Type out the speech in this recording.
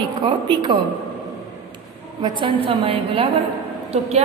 Peak peak वचन समय बोला। तो क्या?